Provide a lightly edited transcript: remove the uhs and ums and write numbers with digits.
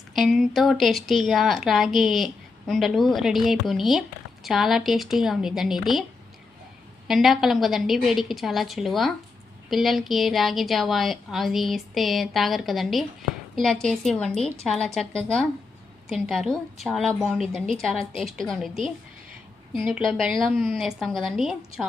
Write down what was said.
ఎంతో టేస్టీగా రాగి ఉండలు రెడీ అయిపోయినాయి. చాలా టేస్టీగా ఉండిద్దండి ఇది. ఎండాకాలం కదండి, వేడికి చాలా చలువ. పిల్లలకి రాగి జావా అది ఇస్తే తాగరు కదండి, ఇలా చేసి ఇవ్వండి, చాలా చక్కగా తింటారు. చాలా బాగుండిద్దండి, చాలా టేస్ట్గా ఉండిద్ది. ఇందులో బెల్లం వేస్తాం కదండి.